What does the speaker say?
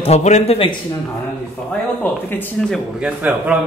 더블 핸드백 치는 단원이 있어. 아, 이것도 어떻게 치는지 모르겠어요. 그럼.